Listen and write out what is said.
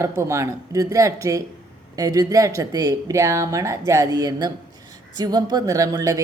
കറുപ്പുമാണ്. രുദ്രാക്ഷത്തെ ബ്രാഹ്മണ ജാതിയെന്നും ചുവപ്പ് നിറമുള്ളവയെ.